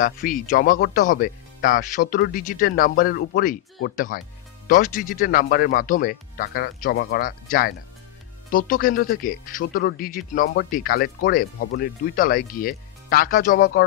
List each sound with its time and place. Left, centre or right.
0.0 s speech: centre